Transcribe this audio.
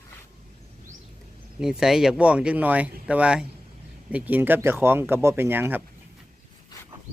นิสัยอยากว่องจักหน่อย แต่ว่า ได้กินกับเจ้าของก็บ่เป็นหยังครับ